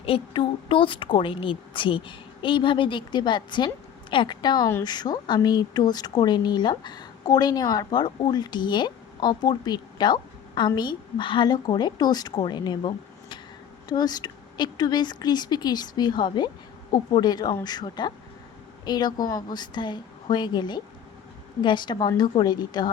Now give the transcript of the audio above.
একটু টোস্ট করে নিচ্ছি। এইভাবে দেখতে পাচ্ছেন একটা অংশ আমি টোস্ট করে নিলাম। করে নেওয়ার পর উল্টিয়ে অপর পিঠটাও আমি ভালো করে টোস্ট করে নেব। টোস্ট একটু বেশ ক্রিস্পি ক্রিস্পি হবে উপরের অংশটা। এইরকম অবস্থায় হয়ে গেলেই গ্যাসটা বন্ধ করে দিতে হবে।